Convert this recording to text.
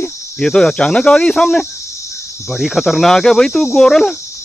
ये तो अचानक आ गई सामने, बड़ी खतरनाक है भाई तू गोरल।